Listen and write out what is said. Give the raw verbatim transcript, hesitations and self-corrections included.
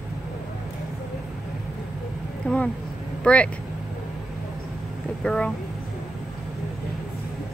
Come on. Brick. Good girl.